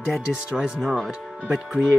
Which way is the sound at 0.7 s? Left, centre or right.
Centre.